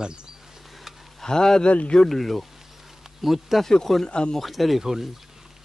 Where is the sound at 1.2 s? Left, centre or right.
Centre.